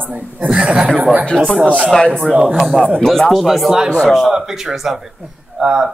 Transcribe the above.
Good luck. Just put the sniper in, it'll come up. Just put the sniper. Show a picture or something.